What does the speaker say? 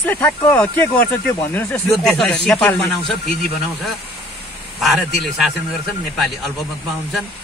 यसले ठ्याक्क के गर्छ त्यो भनिदिनुहोस्। यो देशलाई सिक्किम बनाउँछ, फिजी बनाउँछ, भारतीयले शासन गर्छन्, नेपाली अल्पमतमा हुन्छन्।